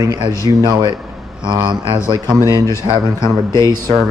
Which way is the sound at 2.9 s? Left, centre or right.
Right.